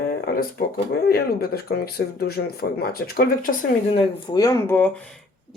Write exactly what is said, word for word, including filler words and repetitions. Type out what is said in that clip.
Ale spoko, bo ja, ja lubię też komiksy w dużym formacie. Aczkolwiek czasem mnie denerwują, bo